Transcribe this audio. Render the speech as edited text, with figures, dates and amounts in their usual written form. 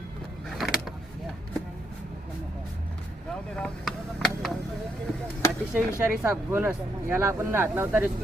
अतिशय विषारी साप घोणस, याला आपण हात लावता रेस्क्यू.